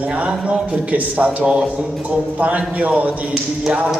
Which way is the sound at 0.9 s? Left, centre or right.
Right.